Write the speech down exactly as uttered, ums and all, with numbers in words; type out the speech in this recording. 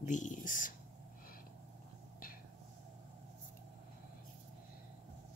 These.